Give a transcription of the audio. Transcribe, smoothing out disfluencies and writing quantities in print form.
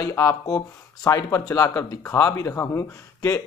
आपको साइड पर चलाकर दिखा भी रहा हूं कि।